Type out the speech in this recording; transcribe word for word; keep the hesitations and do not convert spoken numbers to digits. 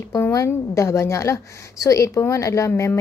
eight point one dah banyak lah. So eight point one adalah.